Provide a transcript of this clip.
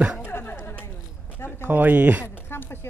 かわいい。